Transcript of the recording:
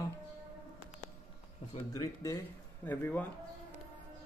Have a great day, everyone.